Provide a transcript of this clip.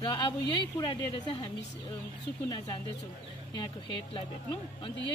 र अब यही कुरा लिएर चाहिँ हामी सुकुना जाँदैछौँ यहाँको हेडलाई भेट्नु। अन्त।